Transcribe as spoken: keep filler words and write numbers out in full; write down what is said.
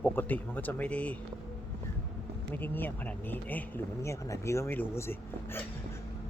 ปกติมันก็จะไม่ได้ ไม่ได้เงียบขนาดนี้ เอ๊ะ หรือมันเงียบขนาดนี้ก็ไม่รู้สิ